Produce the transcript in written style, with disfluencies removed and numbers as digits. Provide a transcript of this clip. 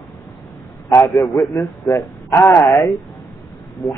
I bear witness that I,